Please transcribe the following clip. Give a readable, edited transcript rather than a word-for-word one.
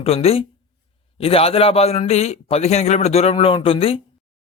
ఉంటుంది. ఇది ఆదిలాబాద్ నుండి 15 కిలోమీటర్ దూరంలో ఉంటుంది.